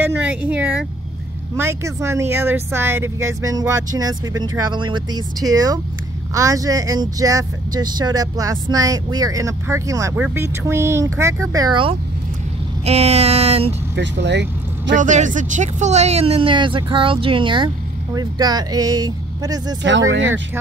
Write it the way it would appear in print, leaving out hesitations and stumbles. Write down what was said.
Right here. Mike is on the other side. If you guys have been watching us, we've been traveling with these two. Aja and Jeff just showed up last night. We are in a parking lot. We're between Cracker Barrel and Fish Fillet. Well, there's a Chick-fil-A and then there's a Carl Jr. We've got a, what is this over here?